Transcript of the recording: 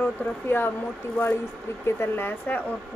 चारों तरफ या मोती वाली इस तरीके से लेस है और।